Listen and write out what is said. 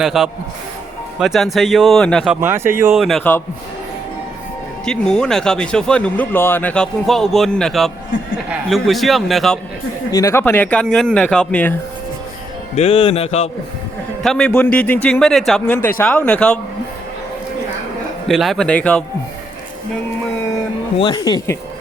นะครับ อาจารย์ชัยโยนะครับมหาชัยโยนะครับ ทิดหมูนะครับนี่โชเฟอร์หนุ่มรูปหล่อนะครับคุณพ่ออุบลนะครับ ลุงปู่เชื่อมนะครับ นี่นะครับแผนกการเงินนะครับเนี่ย เด้อนะครับ ถ้าไม่บุญดีจริง ๆ ไม่ได้จับเงินแต่เช้านะครับ ได้หลายปานใดครับ 10,000 ห่วย